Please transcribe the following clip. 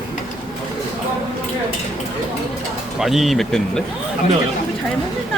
많이 맵겠는데? 안 매워요. 잘 먹는다.